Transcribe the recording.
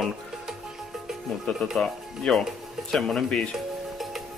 Mutta joo, semmonen biisi.